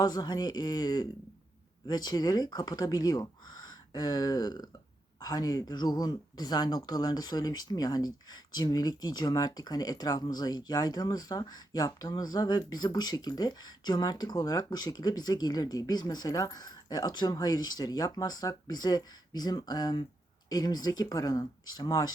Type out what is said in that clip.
Hani veçeleri kapatabiliyor. Hani ruhun dizayn noktalarında söylemiştim ya, hani cimrilik değil cömertlik, hani etrafımıza yaydığımızda, yaptığımızda ve bize bu şekilde cömertlik olarak bu şekilde bize gelir diye. Biz mesela atıyorum hayır işleri yapmazsak bize bizim elimizdeki paranın işte maaş.